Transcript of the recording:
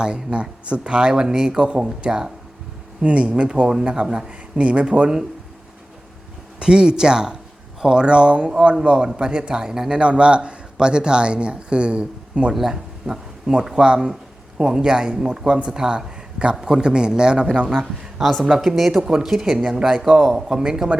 นะ สุดท้ายวันนี้ก็คงจะหนีไม่พ้นนะครับนะ หนีไม่พ้นที่จะขอร้องอ้อนวอนประเทศไทยนะ แน่นอนว่าประเทศไทยเนี่ยคือหมดแล้วเนาะ หมดความห่วงใย หมดความศรัทธากับคนเขมรแล้วนะพี่น้องนะ เอา สำหรับคลิปนี้ทุกคนคิดเห็นอย่างไรก็คอมเมนต์เข้ามา